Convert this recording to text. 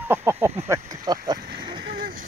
Oh my God.